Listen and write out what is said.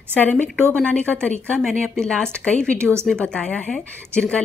ceramic dough बनाने का तरीका मैंने अपने लास्ट कई वीडियोस में बताया है, जिनका